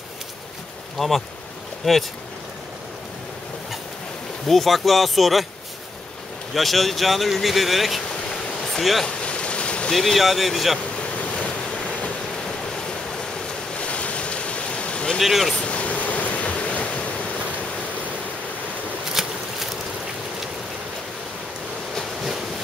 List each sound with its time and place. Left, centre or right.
0.9 s speech: centre
4.5 s speech: centre
6.5 s speech: centre
9.0 s a sound: left
9.9 s speech: centre
11.0 s waves: left
13.7 s ocean: left
15.1 s speech: centre
15.5 s waves: left
19.2 s a sound: centre